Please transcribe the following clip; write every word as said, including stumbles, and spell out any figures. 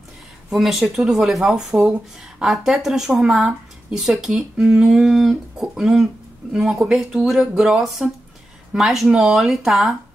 Vou mexer tudo, vou levar ao fogo até transformar isso aqui num, num, numa cobertura grossa, mais mole, tá?